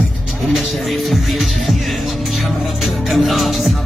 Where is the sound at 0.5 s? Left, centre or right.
Centre.